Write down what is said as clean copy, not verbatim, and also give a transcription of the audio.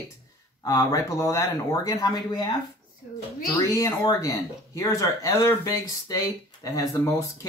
Right below that in Oregon, how many do we have? 3. 3 in Oregon. Here's our other big state that has the most